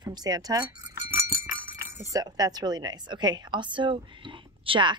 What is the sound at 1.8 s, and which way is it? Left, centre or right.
Speech, centre.